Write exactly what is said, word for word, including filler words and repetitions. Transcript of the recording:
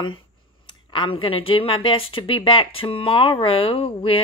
I'm gonna do my best to be back tomorrow with